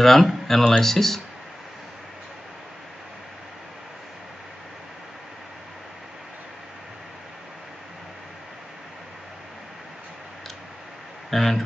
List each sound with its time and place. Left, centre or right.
0.0 s speech: centre
11.2 s speech: centre